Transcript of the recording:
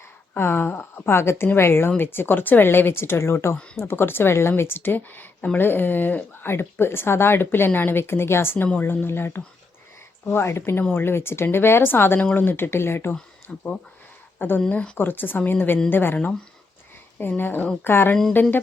പാകത്തിന് വെള്ളം വെച്ച്, കുറച്ച് വെള്ളമേ വെച്ചിട്ടുള്ളൂ കേട്ടോ. അപ്പോൾ കുറച്ച് വെള്ളം വെച്ചിട്ട് നമ്മൾ അടുപ്പ്, സാധാ അടുപ്പിൽ തന്നെയാണ് വെക്കുന്നത്, ഗ്യാസിന്റെ മുകളിലൊന്നുമല്ല കേട്ടോ. അപ്പോൾ അടുപ്പിന്റെ മുകളിൽ വെച്ചിട്ടുണ്ട്. വേറെ സാധനങ്ങളൊന്നും ഇട്ടിട്ടില്ല കേട്ടോ. അപ്പോൾ അതൊന്ന് കുറച്ച് സമയം ഒന്ന് വെന്ത് വരണം. പിന്നെ കറണ്ടിന്റെ